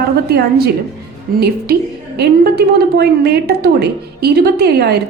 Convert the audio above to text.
65-ലും Nifty 83 point നേട്ടത്തോടെ 25,000.